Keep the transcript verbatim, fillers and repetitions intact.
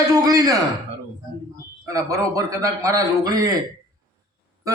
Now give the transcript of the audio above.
જોગણીને અને બરોબર કદાચ મારા જોગણીએ.